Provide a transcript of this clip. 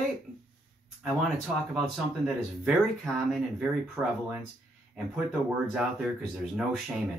I want to talk about something that is very common and very prevalent and put the words out there because there's no shame in it.